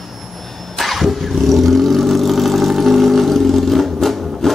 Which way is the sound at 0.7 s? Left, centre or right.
Centre.